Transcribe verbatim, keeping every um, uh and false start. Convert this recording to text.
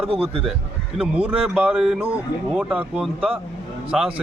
ಗೊತ್ತಿದೆ. ಇನ್ನು ಮೂರನೇ ಬಾರಿನೂ ವೋಟ್ ಹಾಕುವಂತ ಸಾಹಸ.